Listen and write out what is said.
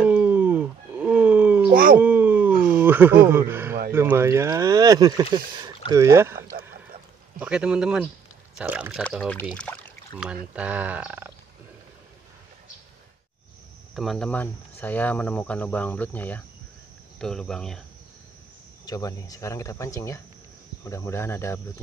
Wow. Oh, lumayan. Lumayan. Tuh ya. Oke teman-teman, salam satu hobi. Mantap. Teman-teman, saya menemukan lubang belutnya ya. Tuh lubangnya. Coba nih, sekarang kita pancing ya. Mudah-mudahan ada belutnya.